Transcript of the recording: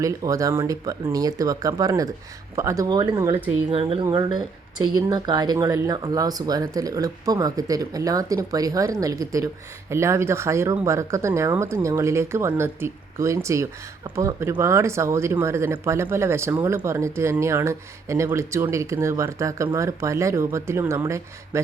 ഓതാൻ വേണ്ടി നിയ്യത്ത് വെക്കാൻ പറഞ്ഞത്. അപ്പോൾ അതുപോലെ നിങ്ങൾ ചെയ്യുകയാണെങ്കിൽ നിങ്ങളുടെ ചെയ്യുന്ന കാര്യങ്ങളെല്ലാം അള്ളാഹു സുബ്ഹാനഹു വ തആല എളുപ്പമാക്കി തരും, എല്ലാത്തിനും പരിഹാരം നൽകി തരും, എല്ലാവിധ ഖൈറും ബറക്കത്തും നിഅമത്തും ഞങ്ങളിലേക്ക് വന്നെത്തിക്കുകയും ചെയ്യും. അപ്പോൾ ഒരുപാട് സഹോദരിമാർ തന്നെ പല പല വിഷമങ്ങൾ പറഞ്ഞിട്ട് തന്നെയാണ് എന്നെ വിളിച്ചുകൊണ്ടിരിക്കുന്നത്. ഭർത്താക്കന്മാർ പല രൂപത്തിലും നമ്മുടെ